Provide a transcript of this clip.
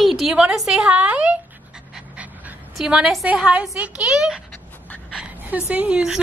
Do you want to say hi? Do you want to say hi, Zeke? See, he's